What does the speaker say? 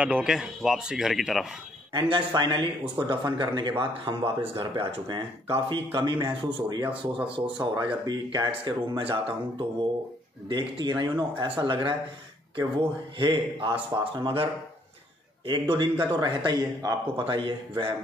धो के वापसी घर की तरफ। And guys finally उसको दफन करने के बाद हम वापस घर पे आ चुके हैं। काफ़ी कमी महसूस हो रही है, अफसोस अफसोस सा हो रहा है। जब भी कैट्स के रूम में जाता हूँ तो वो देखती है ना, ऐसा लग रहा है कि वो है आस पास में, मगर एक दो दिन का तो रहता ही है, आपको पता ही है वहम।